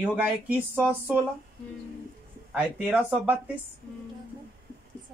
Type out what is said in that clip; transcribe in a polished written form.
होगा 2116, 1332।